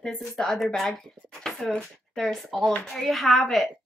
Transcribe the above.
This is the other bag. So there's all of it. There you have it.